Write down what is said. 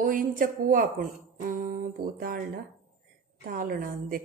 ಇಂಚ ಪೂ ಆಪುಂಡು. ಪೂ ತಾಳ್ಡ ತಾಳುಣ.